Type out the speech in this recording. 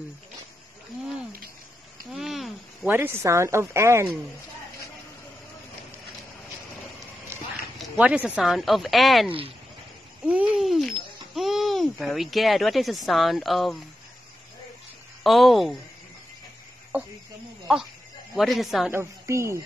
What is the sound of N? What is the sound of N? Very good. What is the sound of O? O. O. What is the sound of P?